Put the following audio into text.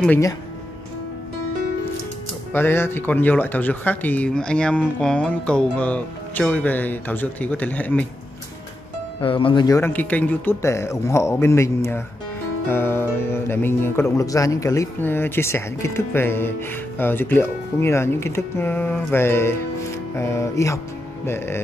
Mình nhé. Và đây thì còn nhiều loại thảo dược khác, thì anh em có nhu cầu chơi về thảo dược thì có thể liên hệ mình. Mọi người nhớ đăng ký kênh YouTube để ủng hộ bên mình, để mình có động lực ra những clip chia sẻ những kiến thức về dược liệu cũng như là những kiến thức về y học để.